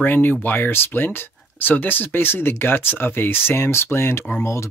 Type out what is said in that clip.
Brand new wire splint. So this is basically the guts of a SAM splint or mold.